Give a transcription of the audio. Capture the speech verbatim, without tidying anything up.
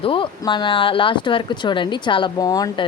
మన లాస్ట్ వరకు చూడండి, చాలా బాగుంటుంది.